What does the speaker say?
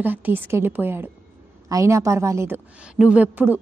తీసుకెళ్ళిపోయాడు. అయినా పర్వాలేదు, నువ్వెప్పుడు.